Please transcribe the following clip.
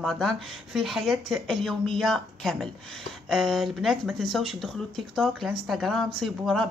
رمضان في الحياة اليومية كامل. البنات ما تنسوش تدخلوا التيك توك، الانستغرام، صيبوره.